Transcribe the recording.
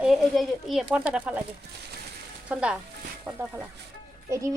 এই যে ইয়ে পর্দাটা ফালা দে, সন্ধ্যা পর্দা ফালা। এটি।